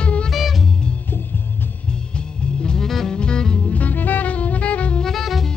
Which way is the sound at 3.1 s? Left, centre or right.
Left.